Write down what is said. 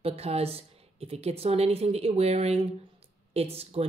because if it gets on anything that you're wearing, it's going